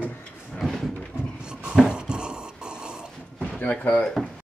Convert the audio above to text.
Can I cut?